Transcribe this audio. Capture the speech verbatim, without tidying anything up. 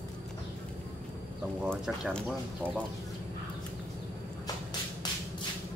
Đóng gói chắc chắn quá, khó bóc.